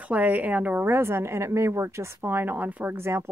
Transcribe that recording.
clay and or resin, and it may work just fine on, for example,